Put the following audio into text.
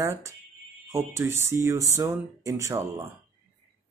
Hope to see you soon, inshallah.